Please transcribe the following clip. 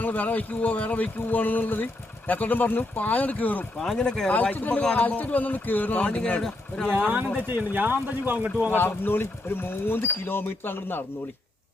ഞങ്ങൾ വേറെ വഴിക്ക് പോവാ, വേറെ വഴിക്ക് പോവാണെന്നുള്ളത് എത്രട്ടും പറഞ്ഞു. പാഞ്ഞോട് കേറും. പാഞ്ഞിനെ കയറും. അയച്ചിട്ട് വന്നു കേറും. ഞാനെന്താ ചെയ്യണ്ടേ? ഞാൻ എന്താ അങ്ങോട്ട് പോകാൻ? നടന്നോളി, ഒരു 3 കിലോമീറ്റർ അങ്ങോട്ട് നടന്നോളി.